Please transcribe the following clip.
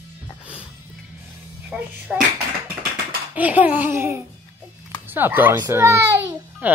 Stop throwing things.